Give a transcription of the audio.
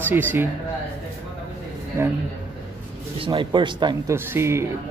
Sisi. Yan. It's my first time to see.